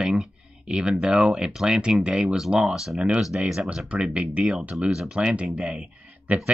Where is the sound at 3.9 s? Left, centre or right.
Right.